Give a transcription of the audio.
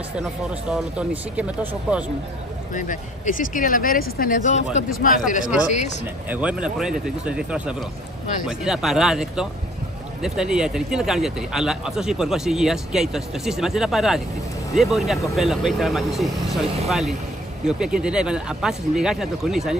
Ασθενοφόρο στο όλο το νησί και με τόσο κόσμο. Βέβαια. Εσείς, κύριε Λαβέρα, ήσασταν εδώ αυτό της μάρτυρας κι εσείς. Ναι, εγώ ήμουν πρώην διευθυντής στον Ερυθρό Σταυρό. Λοιπόν, είναι απαράδεκτο. Δεν φτάνει οι ιατροί. Τι να κάνουν οι γιατροί. Αλλά αυτός ο Υπουργός Υγείας και το σύστημα είναι απαράδεκτο. Δεν μπορεί μια κοπέλα που έχει τραυματιστεί στο κεφάλι, η οποία κινδυνεύει να πάσει λιγάκι να το κουνήσει. Αν